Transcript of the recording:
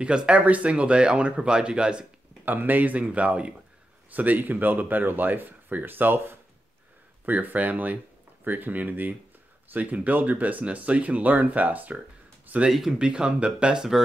Because every single day I want to provide you guys amazing value so that you can build a better life for yourself, for your family, for your community, so you can build your business, so you can learn faster, so that you can become the best version.